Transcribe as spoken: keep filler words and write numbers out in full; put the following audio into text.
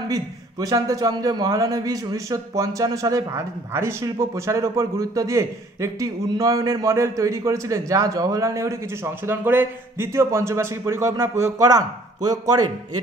বিদ প্রশান্ত চন্দ্র মহলানবিশ উনিশশো পঞ্চান্ন সালে ভারী শিল্প প্রসারের ওপর গুরুত্ব দিয়ে একটি উন্নয়নের মডেল তৈরি করেছিলেন, যা জওহরলাল নেহরু কিছু সংশোধন করে দ্বিতীয় পঞ্চবার্ষিকী পরিকল্পনা প্রয়োগ করান প্রয়োগ করেন।